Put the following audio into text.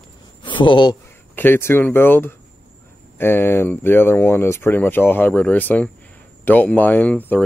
Full K-Tune build, and the other one is pretty much all hybrid racing. Don't mind the